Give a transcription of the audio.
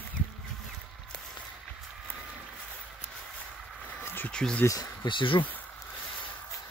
Чуть-чуть здесь посижу.